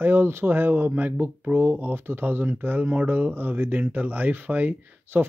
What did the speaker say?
I also have a MacBook Pro of 2012 model with Intel i5. So of